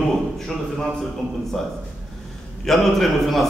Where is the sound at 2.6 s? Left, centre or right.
Centre.